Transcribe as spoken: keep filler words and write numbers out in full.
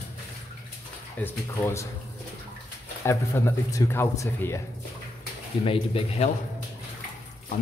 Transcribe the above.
Is because everything that they took out of here, they made a big hill.